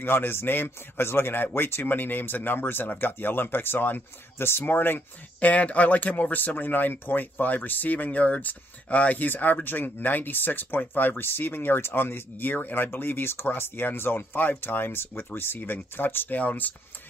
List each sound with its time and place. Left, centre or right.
0.0 s speech: left